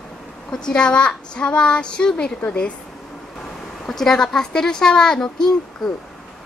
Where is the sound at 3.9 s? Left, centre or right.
Centre.